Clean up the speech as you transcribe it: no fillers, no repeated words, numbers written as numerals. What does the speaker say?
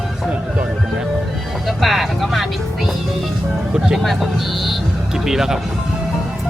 เนี่ยจอดอยู่ตรงเนี้ย ก็ป่าแล้วก็มาบิ๊กซี โคตรเจ๋ง แล้วก็มาตรงนี้ กี่ปีแล้วครับ?